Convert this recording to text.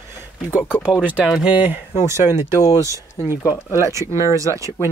You've got cup holders down here, also in the doors, and you've got electric mirrors, electric windows.